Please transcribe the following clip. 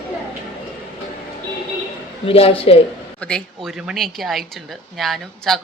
നിരാശയായി. അപ്പോൾ ദേ 1 മണിയൊക്കെ ആയിട്ടുണ്ട്. ഞാനും.